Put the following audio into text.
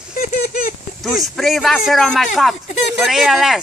To spray וואסער on my קאפ for ALS.